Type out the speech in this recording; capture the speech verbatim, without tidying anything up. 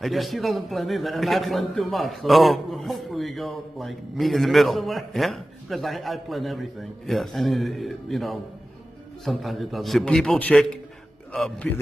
Yeah, I just she doesn't plan either, and I plan too much. So Oh. we, we hopefully we go like meet in the middle. Somewhere. Yeah. Because I, I plan everything. Yes. And it, it, you know, sometimes it doesn't work. So People check. Uh,